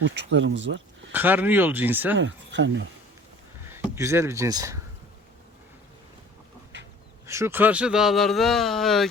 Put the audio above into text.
Uçuklarımız var. Karniyol cinsi. Evet, karniyol. Güzel bir cins. Şu karşı dağlarda.